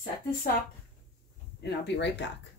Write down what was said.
Set this up and I'll be right back.